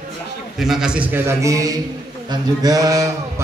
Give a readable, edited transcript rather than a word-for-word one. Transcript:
Terima kasih sekali lagi dan juga.